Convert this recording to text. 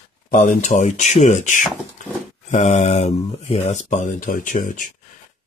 Ballintoy Church. Yeah, that's Ballintoy Church.